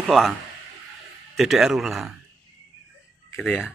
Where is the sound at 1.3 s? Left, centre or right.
Centre.